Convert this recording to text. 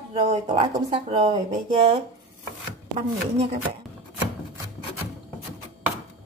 Rồi tỏi cũng sắc rồi, bây giờ băm nhuyễn nha các bạn.